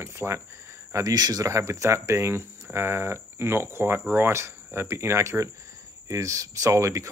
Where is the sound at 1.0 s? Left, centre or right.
Right.